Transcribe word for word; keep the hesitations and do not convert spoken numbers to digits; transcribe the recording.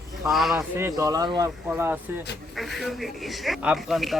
পাড় আছে, dollar work করা আছে, আফগান।